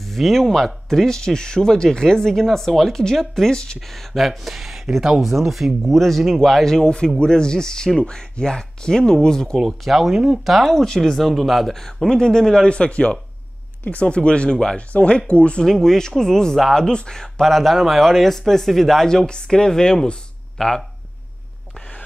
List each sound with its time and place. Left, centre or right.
0.0 s speech: centre
3.5 s speech: centre
3.8 s speech: centre
9.7 s speech: centre
10.6 s speech: centre
12.1 s speech: centre
12.6 s speech: left
15.6 s speech: centre
19.2 s speech: centre